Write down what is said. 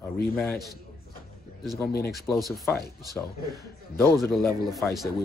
A rematch is going to be an explosive fight. So those are the level of fights that we